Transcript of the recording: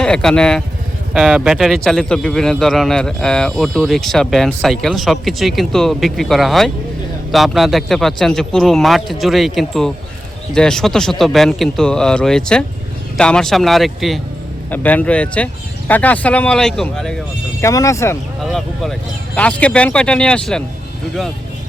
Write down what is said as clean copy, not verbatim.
এখানে ব্যাটারি চালিত বিভিন্ন ধরনের auto rickshaw, van, cycle সব কিছুই কিন্তু বিক্রি করা হয়। তো আপনারা দেখতে পাচ্ছেন যে পুরো মাঠ জুড়েই কিন্তু যে শত শত ভ্যান কিন্তু রয়েছে। তা আমার সামনে আরেকটি ভ্যান রয়েছে। কাকা, আসসালামু আলাইকুম, কেমন আছেন? আল্লাহ খুব ভালো। আজকে ভ্যান কয়টা নিয়ে আসলেন? দুটো।